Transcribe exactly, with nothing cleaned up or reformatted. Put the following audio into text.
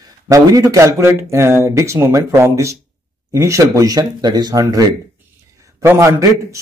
Now we need to calculate uh, disc movement from this initial position, that is one hundred. From one hundred.